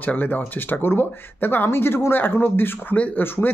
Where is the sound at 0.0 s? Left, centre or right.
Left.